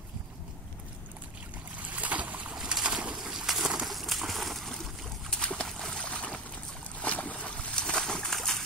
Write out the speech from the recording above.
(no speech)